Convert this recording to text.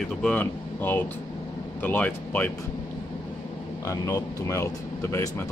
To burn out the light pipe and not to melt the base metal.